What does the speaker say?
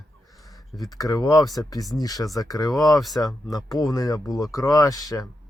Відкривався, пізніше закривався, наповнення було краще.